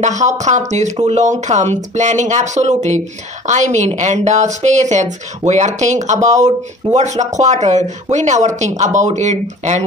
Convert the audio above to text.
How companies do long-term planning, absolutely. I mean, and SpaceX, we are think about what's the quarter. We never think about it and.